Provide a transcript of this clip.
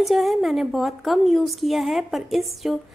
जो है मैंने बहुत कम यूज़ किया है, पर इस जो